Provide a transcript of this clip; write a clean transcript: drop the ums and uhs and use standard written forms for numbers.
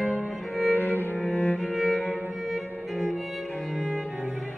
(no speech)